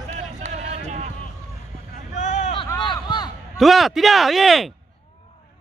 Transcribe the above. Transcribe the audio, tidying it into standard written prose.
Tú, tirá, bien.